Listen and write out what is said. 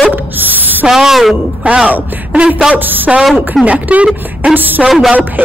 Looked so well, and I felt so connected and so well paid.